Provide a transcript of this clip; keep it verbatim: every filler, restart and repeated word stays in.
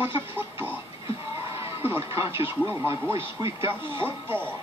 What's a football? Without conscious will, my voice squeaked out, football.